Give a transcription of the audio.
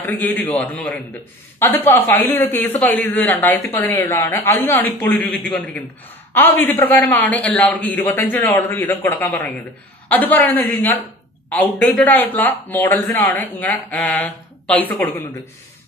Gate വിവാദം എന്ന് പറയുന്നത്. അത് കേസ് ഫയൽ ചെയ്തത് 2017-ലാണ്. അതിനാണ് ഇപ്പോൾ ഒരു വിധി വന്നിരിക്കുന്നത്. ആ വിധി പ്രകാരമാണ് എല്ലാവർക്കും $25 വീതം കൊടുക്കാൻ പറയുന്നത്. അത് പറയുന്നത് വെച്ച് കഴിഞ്ഞാൽ ഔട്ട്ഡേറ്റഡ് ആയിട്ടുള്ള മോഡൽസിനാണ് ഇങ്ങനെ പൈസ കൊടുക്കുന്നത്.